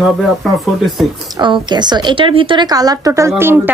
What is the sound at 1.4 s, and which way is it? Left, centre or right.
A woman's voice, centre.